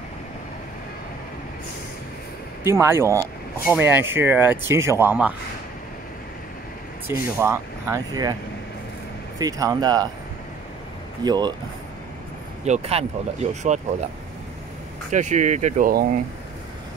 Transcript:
兵马俑后面是秦始皇嘛？秦始皇还是非常的有看头的，有说头的。这是这种。